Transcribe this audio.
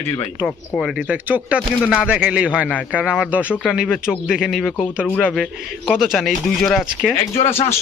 ভাই। Top quality. তাই চোখটা কিন্তু না দেখাইলেই হয় না, কারণ আমার দর্শকরা নিবে, চোখ দেখে নিবে, কবুতর উড়াবে। কত চান এই দুই জোড়া আজকে? এক জোড়া।